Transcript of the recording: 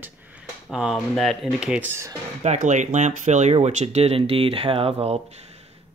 And that indicates backlight lamp failure, which it did indeed have. I'll